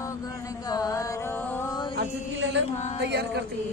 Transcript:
हर्षित की ले ले, तैयार करती हूँ।